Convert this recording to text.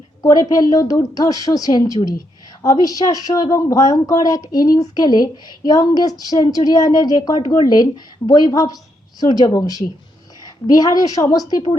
করে ফেলল দুর্ধর্ষ সেঞ্চুরি। অবিশ্বাস্য এবং ভয়ঙ্কর এক ইনিংস খেলে ইয়ংগেস্ট সেঞ্চুরিয়ানের রেকর্ড গড়লেন বৈভব সূর্যবংশী। বিহারের সমস্তিপুর।